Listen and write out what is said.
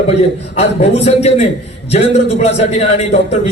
पाहिजे. आज बहुसंख्येने जयेंद्र दुबळासाठी आणि डॉक्टर.